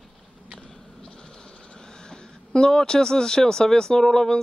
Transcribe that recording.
No, ce să zicem, să aveți noroc la vânzare.